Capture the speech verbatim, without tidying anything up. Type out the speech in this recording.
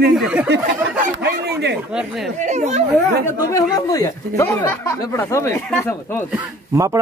ମାପଡ଼ା।